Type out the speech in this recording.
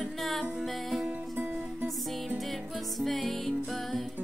Not meant. Seemed it was fate, but.